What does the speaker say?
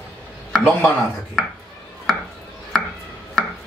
লম্বা না থাকে।